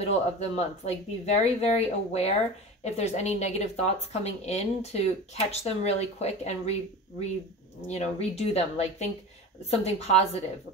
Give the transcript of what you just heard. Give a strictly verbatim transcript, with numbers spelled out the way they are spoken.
Middle of the month. Like, be very, very aware if there's any negative thoughts coming in to catch them really quick and re, re, you know, redo them. Like, think something positive.